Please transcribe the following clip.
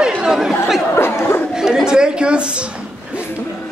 Any takers?